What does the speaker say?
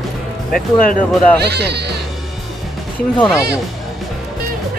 맥도날드보다 훨씬 신선하고.